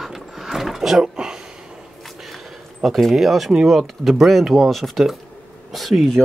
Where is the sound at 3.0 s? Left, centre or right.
Centre.